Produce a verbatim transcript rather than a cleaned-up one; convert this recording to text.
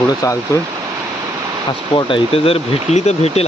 पुढं चालतोय. हा स्पॉट आहे, इथे जर भेटली तर भेटेल.